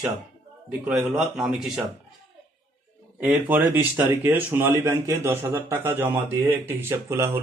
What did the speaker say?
হিসাব, বিক্রয় হলো নামিক হিসাব। এরপরে 20 তারিখে সোনালী ব্যাংকে 10,000 টাকা জমা দিয়ে একটি হিসাব খোলা হলো।